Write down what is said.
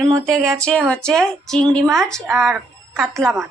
এর মধ্যে গেছে হচ্ছে চিংড়ি মাছ আর কাতলা মাছ।